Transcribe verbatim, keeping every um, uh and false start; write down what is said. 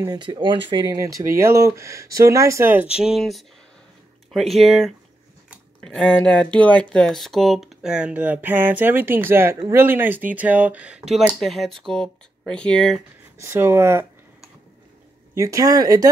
Into orange fading into the yellow. So nice uh, jeans right here. And I uh, do like the sculpt and the pants. Everything's uh, really nice detail. Do like the head sculpt right here. So uh, you can it does.